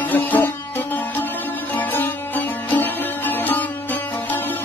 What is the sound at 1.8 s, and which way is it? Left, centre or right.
Music, left.